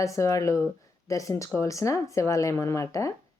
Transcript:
వాళ్ళు దర్శించుకోవాల్సిన శివాలయం అన్నమాట.